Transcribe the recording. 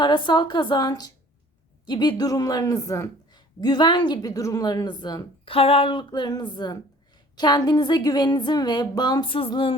Parasal kazanç gibi durumlarınızın, güven gibi durumlarınızın, kararlılıklarınızın, kendinize güveninizin ve bağımsızlığınızın.